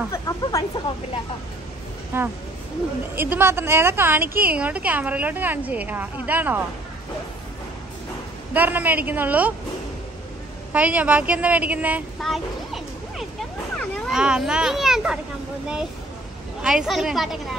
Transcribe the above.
അപ്പൊ പൈസ കുഴപ്പമില്ല കേട്ടോ. ആ, ഇത് മാത്രം ഏതാ കാണിക്ക്, ഇങ്ങോട്ട് ക്യാമറയിലോട്ട് കാണിച്ചേ. ആ, ഇതാണോ? ഇതൊരെണ്ണം മേടിക്കുന്നുള്ളൂ. കഴിഞ്ഞോ? ബാക്കി എന്താ മേടിക്കുന്നേ? ബാക്കി എനിക്ക് മേടിക്കുന്ന സാധനങ്ങളുണ്ട്. ആ, എന്നാ ഇനി ഞാൻ തുടങ്ങാൻ പോകുന്നേ ഐസ്ക്രീം. കളിപ്പാട്ടങ്ങളാ.